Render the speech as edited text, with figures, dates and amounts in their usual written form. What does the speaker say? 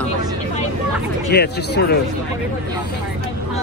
Yeah, it's just sort of.